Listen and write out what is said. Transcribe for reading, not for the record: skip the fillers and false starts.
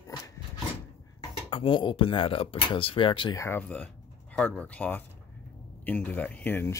I won't open that up because we actually have the hardware cloth into that hinge.